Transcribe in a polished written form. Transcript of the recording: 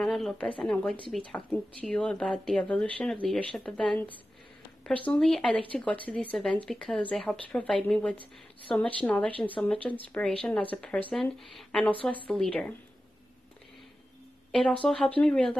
Lopez, and I'm going to be talking to you about the evolution of leadership events. Personally, I like to go to these events because it helps provide me with so much knowledge and so much inspiration as a person and also as a leader. It also helps me realize